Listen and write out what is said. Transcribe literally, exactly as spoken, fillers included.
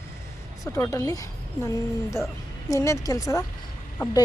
So totally ನಂದು ನಿನ್ನೆದು ಕೆಲಸದ update.